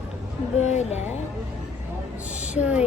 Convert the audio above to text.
Böyle. Şöyle.